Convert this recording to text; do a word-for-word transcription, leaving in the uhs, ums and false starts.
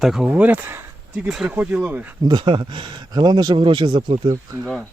Так говорять. Тільки приходь і лови. Да. Головне, щоб гроші заплатив. Да.